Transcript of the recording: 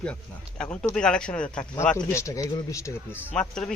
আপনার। এখন টুপি কালেকশন হয়ে থাকছে। মাত্র 20 টাকা, এগুলো 20 টাকা পিস। মাত্র।